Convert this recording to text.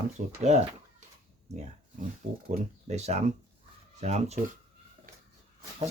มชุดเด้อ เนี่ย ของปู่ขุนได้สามชุด ของ